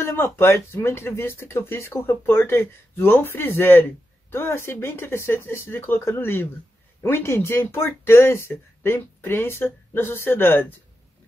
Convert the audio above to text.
Uma parte de uma entrevista que eu fiz com o repórter João Frizeri. Então eu achei bem interessante e decidi colocar no livro. Eu entendi a importância da imprensa na sociedade.